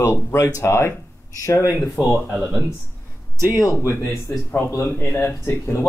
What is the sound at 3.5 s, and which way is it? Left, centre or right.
Speech, left.